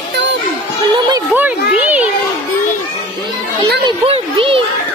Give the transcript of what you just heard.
Hala, may Barbie! Hala, may Barbie!